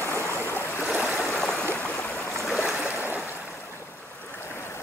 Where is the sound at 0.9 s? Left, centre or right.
Right.